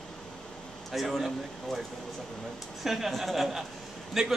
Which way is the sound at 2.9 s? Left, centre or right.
Centre.